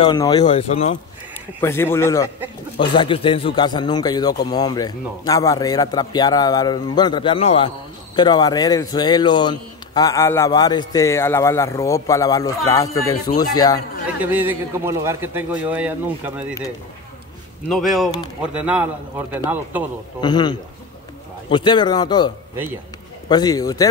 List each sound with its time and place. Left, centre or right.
0.0 s speech: centre
1.6 s a man's voice: centre
14.2 s a man's voice: centre
17.6 s a man's voice: centre
20.2 s a man's voice: centre